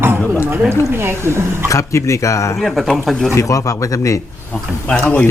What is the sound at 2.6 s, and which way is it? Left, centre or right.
Speech, centre.